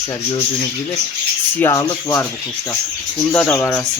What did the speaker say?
Gördüğünüz gibi siyahlık var bu kuşta. Bunda da var aslında.